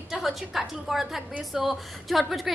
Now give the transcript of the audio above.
হচ্ছে কাটিং করা থাকবে, সো ঝটপট করে।